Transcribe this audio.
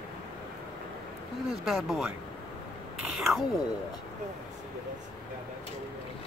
Look at this bad boy. Cool.